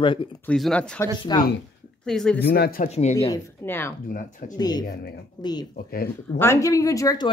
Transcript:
Please do not touch me. Please leave this. Do not touch me again. Leave now. Do not touch me again, ma'am. Leave. Okay. What? I'm giving you a direct order.